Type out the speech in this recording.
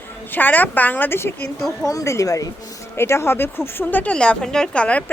সারা বাংলাদেশে কিন্তু home delivery. এটা হবে খুব সুন্দর একটা ল্যাভেন্ডার কালার।